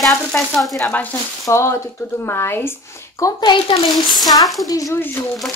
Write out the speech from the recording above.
Dá pro pessoal tirar bastante foto e tudo mais. Comprei também um saco de jujuba.